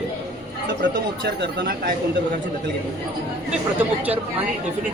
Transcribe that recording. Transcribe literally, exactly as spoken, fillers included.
तर प्रथम उपचार करताना काय कोणत्या प्रकारची दखल घेतली? नाही, प्रथम उपचार आणि डेफिनेटली.